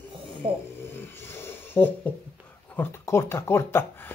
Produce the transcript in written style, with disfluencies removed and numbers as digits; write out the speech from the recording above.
Oh, oh, corta, corta, corta.